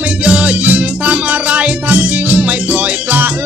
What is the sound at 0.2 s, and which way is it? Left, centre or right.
Music, right.